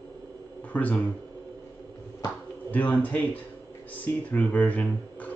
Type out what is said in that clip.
Prism. Dillon Tate, see-through version.